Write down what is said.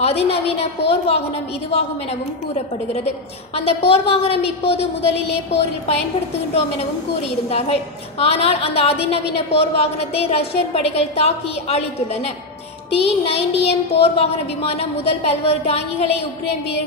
அதிநவீன போர் வாகனம் இதுவாகும் எனவும் கூறப்படுகிறது. அந்த போர் வாகனம் இப்போது முதலிலே போரில் பயன்படுத்துகின்றோம் எனவும் கூறியிருந்தார்கள். ஆனால் அந்த அதிநவீன போர் வாகனத்தை ரஷ்யன் படைகள் தாக்கி அழித்துள்ளன. T-90M போர் வாகன விமானம் முதல் பல்வேறு டாங்கிகளை உக்ரைன் வீரர்கள்.